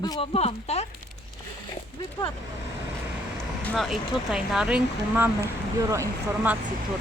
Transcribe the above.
Było wam, tak? Wypadło. No i tutaj na rynku mamy biuro informacji.